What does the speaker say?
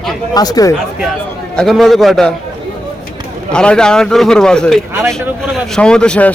আজকে এখন বাজে কয়টা? 2:30, 2:30টার উপরে বাজে। সময় তো শেষ।